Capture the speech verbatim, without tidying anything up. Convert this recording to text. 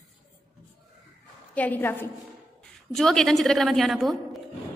Calligraphy. જુઓ કેતન, ચિત્રકલામાં ધ્યાન આપો.